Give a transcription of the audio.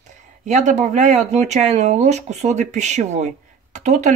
Я добавляю 1 чайную ложку соды пищевой. Кто-то